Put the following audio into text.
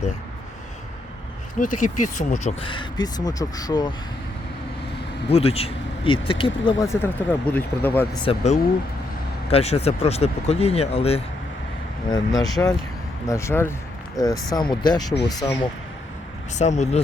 Ну і такий підсумочок. Підсумочок, що будуть і такі продаватися трактора, будуть продаватися БУ. Кажуть, що це прошле покоління, але, на жаль, саму дешево, саму, ну,